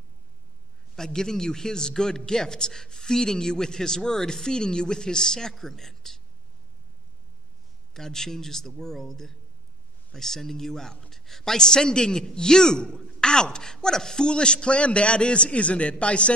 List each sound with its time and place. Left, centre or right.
0.9 s a man's voice: centre
7.9 s a man's voice: centre; by 16.3 s left